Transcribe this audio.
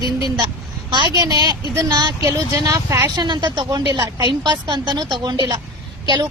ದಿನದಿಂದ. ಹಾಗೇನೆ ಇದನ್ನ ಕೆಲವು ಜನ ಫ್ಯಾಷನ್ ಅಂತ ತಗೊಂಡಿಲ್ಲ, ಟೈಮ್ ಪಾಸ್ ಅಂತಾನೂ ತಗೊಂಡಿಲ್ಲ. ಕೆಲವು.